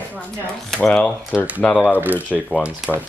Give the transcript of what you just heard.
No. Well, there's not a lot of weird shaped ones, but.